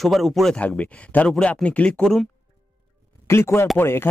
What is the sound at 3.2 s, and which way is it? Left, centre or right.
Speech, left.